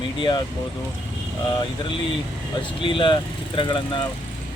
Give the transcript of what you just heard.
Media ಆಗ್ಬೋದು, ಇದರಲ್ಲಿ ಅಶ್ಲೀಲ ಚಿತ್ರಗಳನ್ನು.